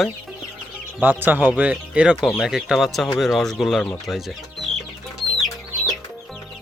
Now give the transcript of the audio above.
বাচ্চা হবে এরকম, এক একটা বাচ্চা হবে রসগোল্লার মতো, এই যে।